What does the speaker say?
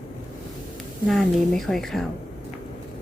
หน้านี้ไม่ค่อยเข้า